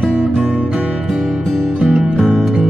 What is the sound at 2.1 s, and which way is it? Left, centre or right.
Music, centre.